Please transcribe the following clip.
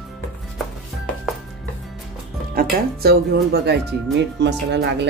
आता चव घेऊन बघायची, मीठ मसाला लागला.